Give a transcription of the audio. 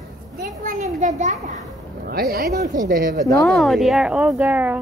This one is the Dada. I don't think they have a Dada here. No, they are all girl.